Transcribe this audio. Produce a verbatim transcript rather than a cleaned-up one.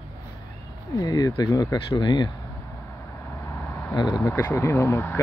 E tá aqui meu cachorrinho. Olha, meu cachorrinho não, meu